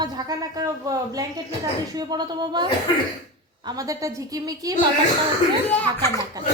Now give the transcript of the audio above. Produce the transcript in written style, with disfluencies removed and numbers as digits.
ঝাঁকা নাকা ব্ল্যাঙ্কেট নিয়ে তাদের শুয়ে পড়ো তো বাবা। আমাদেরটা ঝিকিমিকি, বাবারটা হচ্ছে ঝাঁকা নাকা।